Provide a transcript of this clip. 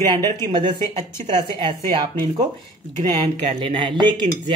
Grinder की मदद से अच्छी तरह से ऐसे आपने इनको ग्राइंड कर लेना है, लेकिन।